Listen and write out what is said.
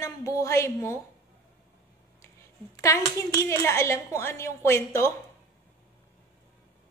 Ng buhay mo. Kahit hindi nila alam kung ano yung kwento.